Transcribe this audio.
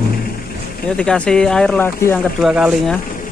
Ini dikasih air lagi yang kedua kalinya.